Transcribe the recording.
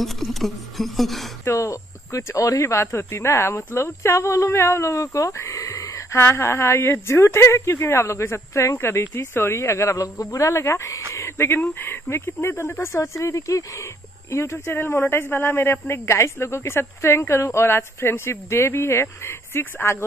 तो कुछ और ही बात होती ना, मतलब क्या बोलूं मैं आप लोगों को। हाँ हाँ हाँ, ये झूठ है क्योंकि मैं आप लोगों के साथ प्रैंक कर रही थी। सॉरी अगर आप लोगों को बुरा लगा, लेकिन मैं कितने दिन तो सोच रही थी कि YouTube channel monetise वाला मेरे अपने गाइस लोगों के साथ प्रैंक करूं। और आज फ्रेंडशिप डे भी है, 6 अगस्त।